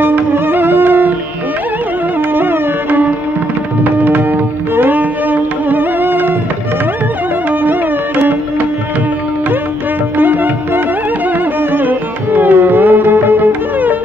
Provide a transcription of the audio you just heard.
(no speech)